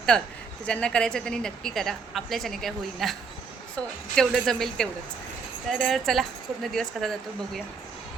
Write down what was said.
तर ज्यांना करायचं त्यांनी नक्की करा, आपल्याच्याने काय होईना. सो जेवढं जमेल तेवढंच. तर चला, पूर्ण दिवस कसा जातो बघूया.